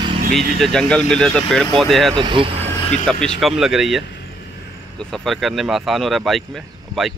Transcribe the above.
बीच बीच जंगल मिल रहे तो पेड़ पौधे हैं तो धूप की तपिश कम लग रही है, तो सफ़र करने में आसान हो रहा है बाइक में। और बाइक।